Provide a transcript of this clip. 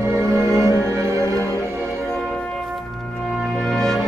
(no speech)